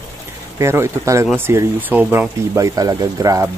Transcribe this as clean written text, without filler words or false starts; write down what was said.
Pero ito talagang serious, sobrang tibay talaga, grabe.